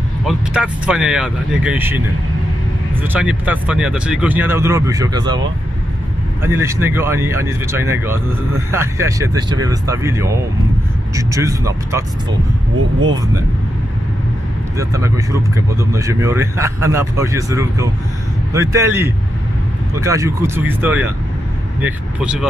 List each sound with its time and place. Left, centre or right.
0.3 s speech: centre
3.0 s speech: centre
6.4 s speech: centre
14.8 s speech: centre
20.0 s speech: centre